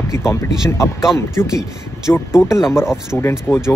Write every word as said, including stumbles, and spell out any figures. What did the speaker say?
आपकी कंपटीशन अब कम, क्योंकि जो total number of students को जो।